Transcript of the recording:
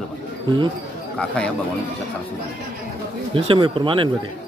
Kakak ya bangun bisa 100 ribu. Ini semi permanen berarti?